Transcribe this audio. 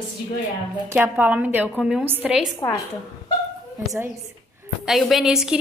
De goiaba. Que a Paula me deu. Eu comi uns 3, 4. Mas é isso. Aí o Benício queria.